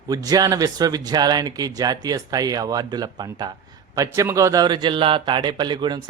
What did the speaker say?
ఉద్యాన విశ్వవిద్యాలయానికి జాతీయ స్థాయి అవార్డుల పంట. పశ్చిమ గోదావరి జిల్లా తాడేపల్లిగూడెం.